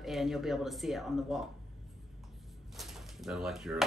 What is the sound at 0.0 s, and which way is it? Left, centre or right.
Speech, centre.